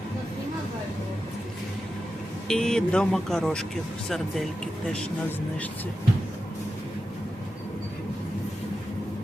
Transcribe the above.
І до макарошків сардельки теж на знижці.